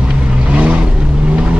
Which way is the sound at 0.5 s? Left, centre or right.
Right.